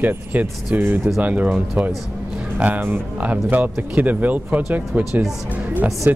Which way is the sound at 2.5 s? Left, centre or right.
Right.